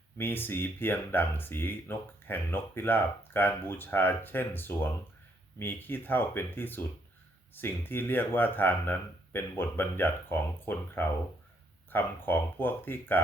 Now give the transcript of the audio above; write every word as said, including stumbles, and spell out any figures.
มีสีเพียงดั่งสีนกแห่งนกพิราบ การบูชาเช่นสรวง มีขี้เถ้าเป็นที่สุด สิ่งที่เรียกว่าทานนั้น เป็นบทบัญญัติของคนเขลา คำของพวกที่กล่าว